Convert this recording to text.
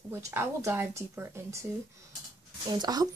which I will dive deeper into. And I hope